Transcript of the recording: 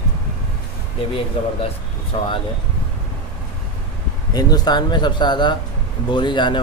ये भी एक ज़बरदस्त सवाल है। हिंदुस्तान में सबसे ज़्यादा बोली जाने।